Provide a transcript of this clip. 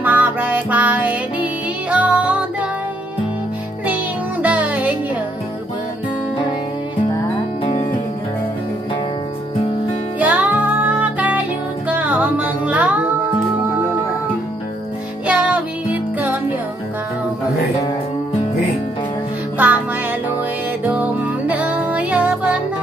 Hmâo brơi klai đĭ ôh dơi, ning dơi yơh bơ̆n hơi. Yua kơ yut kâo mơ̆ng hlâo, yua wĭt kơ yơh kâo mơ̆ng. Kâo mơi lui dôm nơ yơh bơ̆n